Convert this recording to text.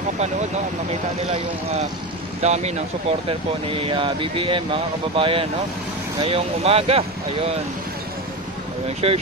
Kapanood, no, at makita nila yung dami ng supporter po ni BBM, mga kababayan, no, ngayong umaga. Ayun. Ayun, share.